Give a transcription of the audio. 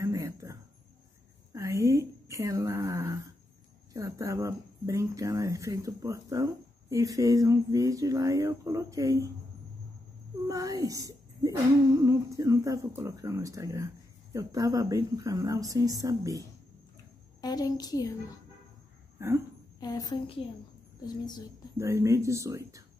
Neta. Aí ela tava brincando em frente ao portão e fez um vídeo lá e eu coloquei. Mas eu não tava colocando no Instagram. Eu tava abrindo um canal sem saber. Era em que ano? Hã? Foi em que ano? 2018, né? 2018.